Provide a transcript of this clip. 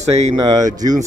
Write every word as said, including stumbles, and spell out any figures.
Saying uh, June.